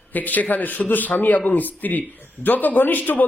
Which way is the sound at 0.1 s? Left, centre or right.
Left.